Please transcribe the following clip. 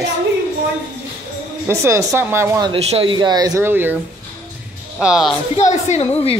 This is something I wanted to show you guys earlier. If you guys seen the movie